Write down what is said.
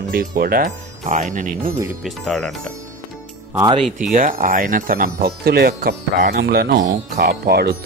నుండి కూడా ఆయన నిన్ను విడిపిస్తాడంట. ఆ రీతిగా ఆయన తన భక్తుల యొక్క ప్రాణములను కాపాడుతూ.